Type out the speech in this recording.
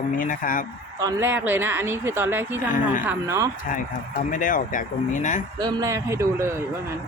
รงนี้นะครับ ตอนแรกเลยนะ อันนี้คือตอนแรกที่ช่างทองทำเนาะ ใช่ครับเราไม่ได้ออกจากตรงนี้นะ เริ่มแรกให้ดูเลยว่างั้น